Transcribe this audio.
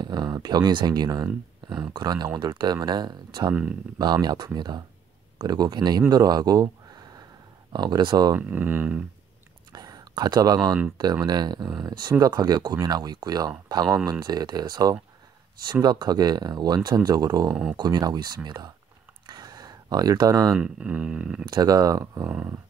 병이 생기는 그런 영혼들 때문에 참 마음이 아픕니다. 그리고 굉장히 힘들어하고 그래서 가짜 방언 때문에 심각하게 고민하고 있고요. 방언 문제에 대해서 심각하게 원천적으로 고민하고 있습니다. 일단은 제가